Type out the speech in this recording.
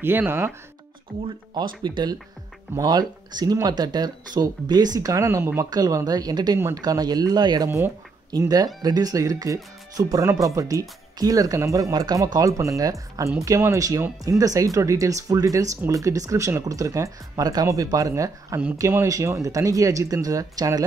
ஏன்னா school, hospital, mall, cinema theatre, so பேசிக்கான நம்ம மக்கள் வந்த என்டர்டெயின்மெண்ட்கான எல்லா இடமும் இந்த ரெட்ஹில்ஸில் இருக்குது. சூப்பரான ப்ராப்பர்ட்டி. கீழே இருக்க நம்பருக்கு மறக்காமல் கால் பண்ணுங்கள். அண்ட் முக்கியமான விஷயம், இந்த சைட்டோட details, full details உங்களுக்கு டிஸ்கிரிப்ஷனில் கொடுத்துருக்கேன், மறக்காமல் போய் பாருங்கள். அண்ட் முக்கியமான விஷயம், இந்த தணிகை அஜித்ன்ற சேனலை